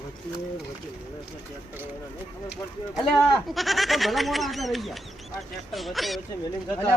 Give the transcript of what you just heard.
વચ્ચે વચ્ચે મેલે છે ટ્રેક્ટર, એને નહીં ખબર પડતી હોય. અલ્યા, તો ભલા મોણા આટલા રહી ગયા. આ ટ્રેક્ટર વચ્ચે વચ્ચે મેલીને જતા.